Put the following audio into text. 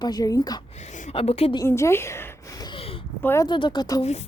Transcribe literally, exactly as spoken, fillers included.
Października albo kiedy indziej pojadę do Katowic.